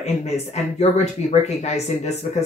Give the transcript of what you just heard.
Enemies, and you're going to be recognizing this because